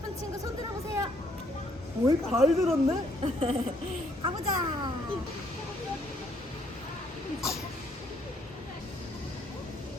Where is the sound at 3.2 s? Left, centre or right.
Centre.